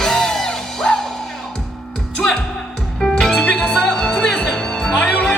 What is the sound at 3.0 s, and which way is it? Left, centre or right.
Music, centre.